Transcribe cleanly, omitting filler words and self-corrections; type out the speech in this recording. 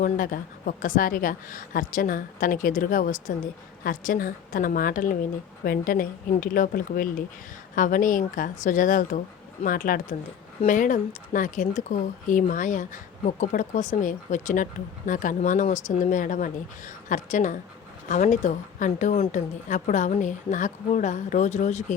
ఉండగా ఒక్కసారిగా అర్చన తనకు ఎదురుగా వస్తుంది. అర్చన తన మాటలను విని వెంటనే ఇంటి లోపలికి వెళ్ళి అవని ఇంకా సుజాతలతో మాట్లాడుతుంది. మేడం, నాకెందుకో ఈ మాయ ముక్కుపుడక కోసమే వచ్చినట్టు నాకు అనుమానం వస్తుంది మేడం అని అర్చన అవనితో అంటూ ఉంటుంది. అప్పుడు అవని, నాకు కూడా రోజు రోజుకి.